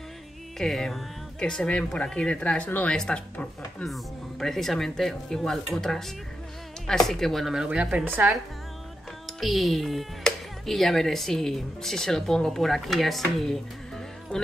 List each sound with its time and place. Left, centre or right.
0.6 s speech: centre
3.8 s speech: centre
7.6 s speech: right
8.0 s speech: right
9.4 s speech: centre
14.3 s speech: left